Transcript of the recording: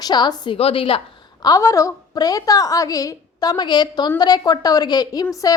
ಸಿಗೋದಿಲ್ಲ. ಅವರು ಪ್ರೇತ ಆಗಿ ತಮಗೆ ತೊಂದರೆ ಕೊಟ್ಟವರಿಗೆ ಹಿಂಸೆ.